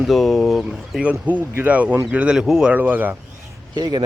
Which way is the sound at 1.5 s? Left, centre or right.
Right.